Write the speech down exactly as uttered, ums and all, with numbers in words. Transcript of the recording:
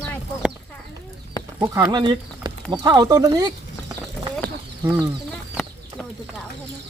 ไม่ปกค่ะ พวกขังนั่นอีกมะพร้าวต้นนั้นอีก อืม โลตุเก่าใช่ไหม